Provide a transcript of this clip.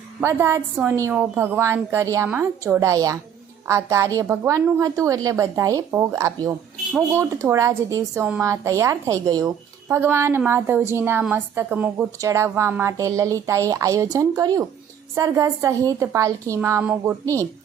બધા જ સોનીઓ ભગવાન કાર્યમાં જોડાયા. આ કાર્ય ભગવાનનું હતું એટલે બધાએ ભોગ આપ્યો. મુકુટ થોડા જ દિવસોમાં તૈયાર થઈ ગયું. ભગવાન માધવજીના મસ્તક મુકુટ ચડાવવા માટે લલિતાએ આયોજન કર્યું. સરઘસ સહિત પાલખીમાં મુકુટની